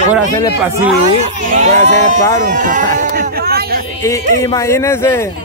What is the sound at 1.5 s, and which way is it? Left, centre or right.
Speech, right.